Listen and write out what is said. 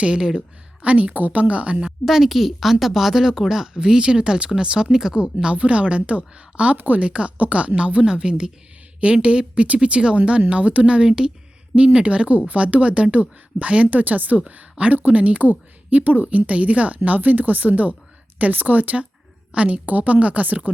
చేయలేడు అని కోపంగా అన్నా. దానికి అంత బాధలో కూడా వీజను తలుచుకున్న స్వప్నికకు నవ్వు రావడంతో ఆపుకోలేక ఒక నవ్వు నవ్వింది. ఏంటే పిచ్చి పిచ్చిగా ఉందా నవ్వుతున్నావేంటి? నిన్నటి వరకు వద్దు వద్దంటూ భయంతో చస్తూ అడుక్కున్న నీకు ఇప్పుడు ఇంత ఇదిగా నవ్వెందుకొస్తుందో తెలుసుకోవచ్చా అని కోపంగా కసురుకున్నా.